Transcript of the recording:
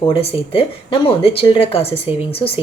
சேர்த்து நம்ம வந்து சில்லற காசு சேவிங்ஸும்.